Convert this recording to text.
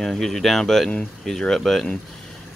Here's your down button, here's your up button.